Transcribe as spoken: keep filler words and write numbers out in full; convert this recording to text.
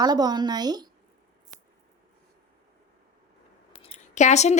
బాగున్నాయి. Cash on.